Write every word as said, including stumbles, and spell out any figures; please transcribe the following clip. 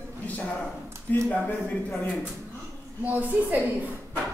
Du Sahara, puis la mer Méditerranéenne. Moi aussi, Salif.